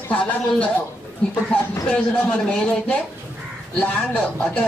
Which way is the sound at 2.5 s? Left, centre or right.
Centre.